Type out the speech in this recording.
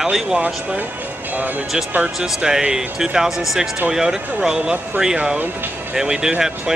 Allie Washburn, who just purchased a 2006 Toyota Corolla, pre-owned, and we do have plenty.